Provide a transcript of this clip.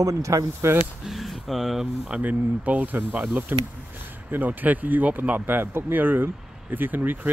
Moment in time and space. I'm in Bolton, but I'd love to, you know, take you up on that bet. Book me a room if you can recreate.